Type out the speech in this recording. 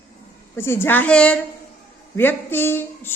પછી જાહેર, વ્યક્તિ.